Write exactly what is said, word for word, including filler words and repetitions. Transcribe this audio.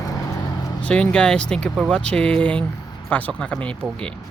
So yun guys, thank you for watching. Pasok na kami ni Pogi.